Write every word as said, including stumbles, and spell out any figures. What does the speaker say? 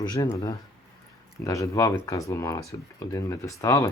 Пружину, да? Даже два витка зламалось. Один ми достали.